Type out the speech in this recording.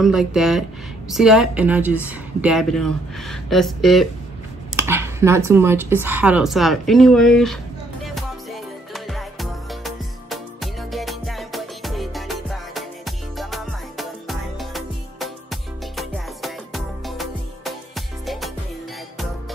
Like that. You see that? And I just dab it on. That's it. Not too much. It's hot outside anyways.